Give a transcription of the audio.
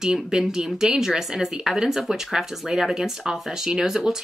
been deemed dangerous, and as the evidence of witchcraft is laid out against Altha, she knows it will